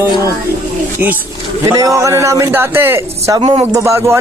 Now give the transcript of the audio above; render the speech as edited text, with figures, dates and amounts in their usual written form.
Is, Pinayuhan ka na namin dati. Sabi mo magbabago ka.